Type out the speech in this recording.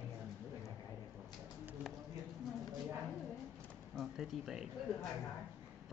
Thế thì phải.